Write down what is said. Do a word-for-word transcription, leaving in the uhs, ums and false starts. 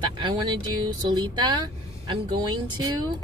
That I want to do solita, I'm going to.